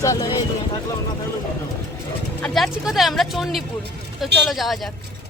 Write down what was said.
চলো এই যে। আর যাচ্ছি কোথায় আমরা? চণ্ডীপুর। তো চলো যাওয়া যাক।